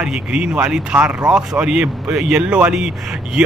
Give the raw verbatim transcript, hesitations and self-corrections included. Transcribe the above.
ये ग्रीन वाली थार रॉक्स और ये येलो वाली ये।